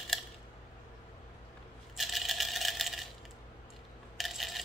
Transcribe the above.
(no speech)